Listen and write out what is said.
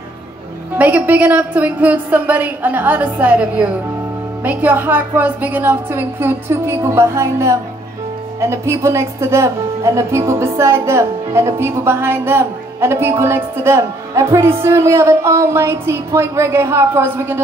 Make it big enough to include somebody on the other side of you. Make your heart pause big enough to include two people behind them, and the people next to them, and the people beside them, and the people behind them, and the people next to them. And pretty soon we have an almighty Point Reggae heart pause we can